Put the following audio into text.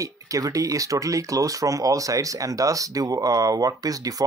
Cavity is totally closed from all sides, and thus the workpiece deforms.